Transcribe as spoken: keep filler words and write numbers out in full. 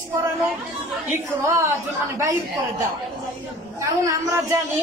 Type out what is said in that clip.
করানো, ইখরাজ মানে বাহির করে দেওয়া। কারণ আমরা জানি।